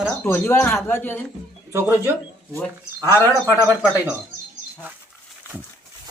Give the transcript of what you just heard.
ટોલી વાળા હાથવા ગયો છે. છોકરો જો. ઓય. હા, રડો, ફટાફટ પટાઈ દો.